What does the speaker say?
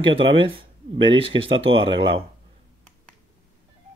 Otra vez, veréis que está todo arreglado.